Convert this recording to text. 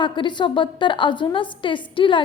भाकरीसोबत तर अजूनच टेस्टी लागेल.